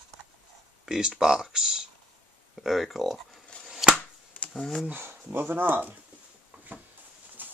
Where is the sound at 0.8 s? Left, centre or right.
Centre.